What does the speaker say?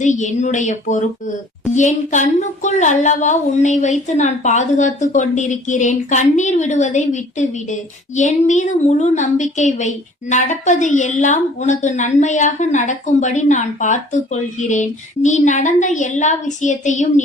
என்னுடைய பொறுப்பு. என் கண்ணுக்குள் அல்லவா உன்னை வைத்து நான் பாதுகாத்து கொண்டிருக்கிறேன். கண்ணீர் விடுவதை விட்டுவிடு. என் மீது முழு நம்பிக்கை வை. நடப்பது எல்லாம் உனக்கு நன்மையாக நடக்கும்படி நான் பார்த்து கொள்கிறேன். நீ நடந்த எல்லா விஷயத்தையும்.